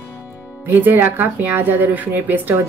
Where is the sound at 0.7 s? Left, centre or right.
Right.